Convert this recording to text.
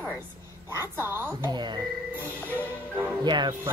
That's all. Yeah. Yeah.